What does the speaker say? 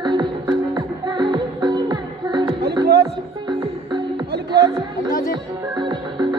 अलिक क्लोज, अलिक क्लोज, नजिक।